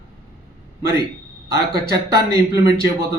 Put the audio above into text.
మరి ఆ యొక్క చట్టాన్ని ఇంప్లిమెంట్ చేయబోతున్నారు.